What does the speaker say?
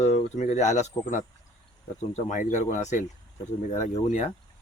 तुम्ही कधी आलास कोकणात तर तुमचा माहितगार कोण असेल तर तुम्ही त्याला घेऊन या.